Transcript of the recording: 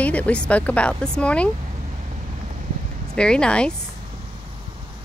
That we spoke about this morning. It's very nice.